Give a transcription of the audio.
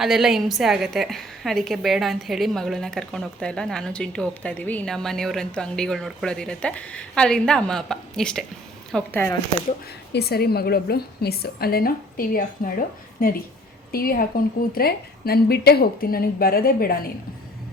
ಅದೆಲ್ಲ ಹಿಂಸೆ ಆಗುತ್ತೆ. ಅದಕ್ಕೆ ಬೇಡ ಅಂತ ಹೇಳಿ ಮಗಳನ್ನ ಕರ್ಕೊಂಡು ಹೋಗ್ತಾ ಇಲ್ಲ. ನಾನು ಚಿಂಟು ಹೋಗ್ತಾ ಇದ್ದೀವಿ. ಇನ್ನು ಮನೆಯವರಂತೂ ಅಂಗಡಿಗಳು ನೋಡ್ಕೊಳ್ಳೋದಿರುತ್ತೆ. ಅಲ್ಲಿಂದ ಅಮ್ಮ ಅಪ್ಪ ಇಷ್ಟೇ ಹೋಗ್ತಾ ಇರೋವಂಥದ್ದು. ಈ ಸರಿ ಮಗಳೊಬ್ಳು ಮಿಸ್ಸು. ಅಲ್ಲೇನೋ TV off ಮಾಡು ನಡಿ. TV ಹಾಕೊಂಡು ಕೂತ್ರೆ ನಾನು ಬಿಟ್ಟೆ ಹೋಗ್ತೀನಿ, ನನಗೆ ಬರೋದೇ ಬೇಡ ನೀನು.